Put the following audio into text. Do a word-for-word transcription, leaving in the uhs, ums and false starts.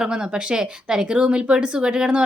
ഉറങ്ങുന്നു. പക്ഷേ തനിക്ക് റൂമിൽ പോയിട്ട് സുഖമായിട്ട് കിടന്ന്.